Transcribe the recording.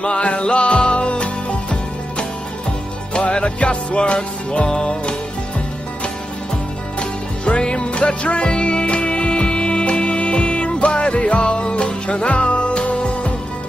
My love, by the gasworks wall, dreamed a dream by the old canal.